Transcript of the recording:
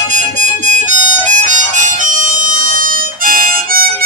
(no speech)